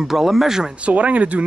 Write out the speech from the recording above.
Umbrella measurement. So what I'm going to do